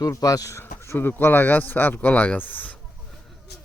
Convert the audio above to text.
চতুর্পাশ শুধু কলা গাছ আর কলা গাছ।